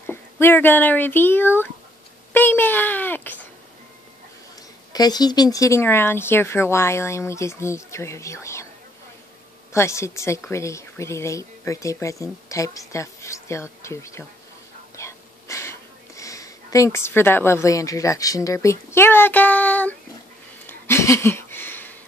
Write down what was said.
We're gonna review Baymax! Because he's been sitting around here for a while and we just need to review him. Plus, it's like really, really late birthday present type stuff still too, so yeah. Thanks for that lovely introduction, Derpy. You're welcome!